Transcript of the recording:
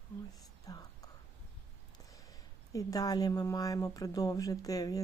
Ось так. І далі ми маємо продовжити.